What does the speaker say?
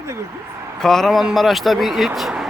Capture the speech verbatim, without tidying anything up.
Kahramanmaraş'ta bir ilk.